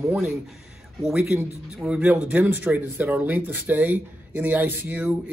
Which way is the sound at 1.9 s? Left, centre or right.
Centre.